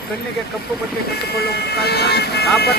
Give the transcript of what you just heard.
ಕಣ್ಣಿಗೆ ಕಪ್ಪು ಬಟ್ಟೆ ಕಟ್ಟಿಕೊಳ್ಳುವ ಮುಖಾಂತರ.